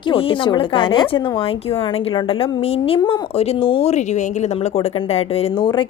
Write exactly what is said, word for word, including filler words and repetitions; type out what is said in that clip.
ഒട്ടിച്ചു നമ്മൾ കടയിൽ ചെന്ന് വാങ്ങിക്കുകയാണെങ്കിലുണ്ടല്ലോ, മിനിമം ഒരു നൂറ് രൂപയെങ്കിലും നമ്മൾ കൊടുക്കേണ്ടതായിട്ട് വരും. നൂറ്.